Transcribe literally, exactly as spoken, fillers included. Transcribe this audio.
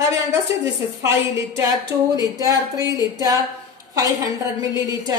Have you understood? This is five liter, two liter, three liter, five hundred milliliter.